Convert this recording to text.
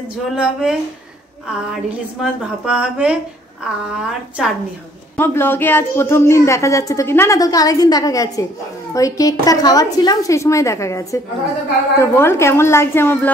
ঝোল হবে, আর ইলিশ মাছ ভাপা হবে, আর চাটনি হবে। আমার ব্লগে আজ প্রথম দিন দেখা যাচ্ছে তোকে। না না, তোকে আরেকদিন দেখা গেছে, ওই কেকটা খাওয়াচ্ছিলাম সেই সময় দেখা গেছে। তো বল কেমন লাগছে আমার ব্লগ?